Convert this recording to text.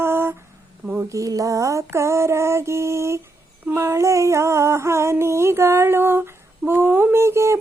ಮುಗಿಲ ಕರಗಿ ಮಳೆಯ ಹನಿಗಳು ಭೂಮಿಗೆ.